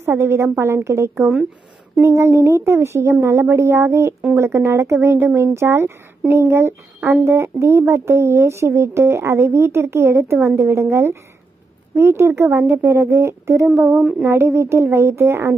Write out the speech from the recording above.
100% பலன் கிடைக்கும். நீங்கள் நினைத்த விஷயம் நல்லபடியாக உங்களுக்கு நடக்க வேண்டும் என்றால் நீங்கள் அந்த தீபத்தை ஏற்றிவிட்டு அதை வீட்டிற்கு எடுத்து வந்து விடுங்கள். வீட்டிற்கு வந்த பிறகு திரும்பவும் நடுவீட்டில் வைத்து அந்த